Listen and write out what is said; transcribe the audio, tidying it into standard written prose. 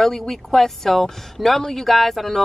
Early week quest. So normally, you guys, I don't know.